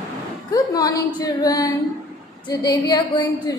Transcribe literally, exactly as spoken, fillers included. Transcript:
Good morning, children. Today we are going to